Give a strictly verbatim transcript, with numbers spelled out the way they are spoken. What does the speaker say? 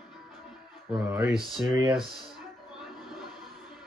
Bro, are you serious?